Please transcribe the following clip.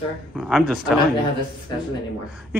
Sir, I'm just telling you. I'm not going to have this discussion anymore. You